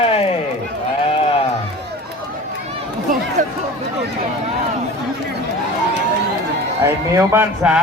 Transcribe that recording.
ไอ้มิวบ้านสา